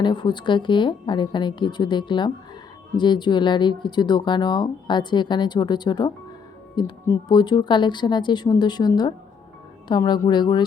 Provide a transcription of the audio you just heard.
এখানে ফুচকা খেয়ে আর এখানে কিছু দেখলাম যে জুয়েলারির কিছু দোকানও আছে এখানে ছোট ছোট, কিন্তু প্রচুর কালেকশান আছে সুন্দর সুন্দর। তো আমরা ঘুরে ঘুরে।